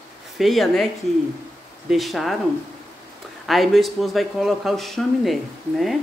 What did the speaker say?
feia, né, que deixaram. Aí meu esposo vai colocar o chaminé, né?